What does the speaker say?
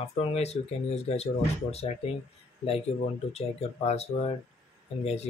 After on guys, you can use guys your hotspot setting, like you want to check your password, and guys.